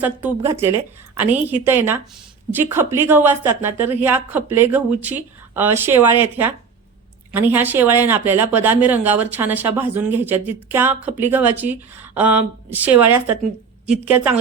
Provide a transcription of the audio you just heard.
तूप घातलेले आणि हिथं आहे ना जी खपली गहू असतात ना, तर ह्या खपले गहूची शेवाळ्या आहेत ह्या. आणि ह्या शेवाळ्या आपल्याला बदामी रंगावर छान अशा भाजून घ्यायच्या. जितक्या खपली गव्हाची शेवाळ्या असतात जितक्या चांगल्या.